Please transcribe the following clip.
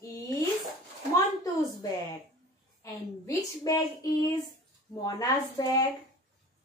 Is Montu's bag. And which bag is Mona's bag?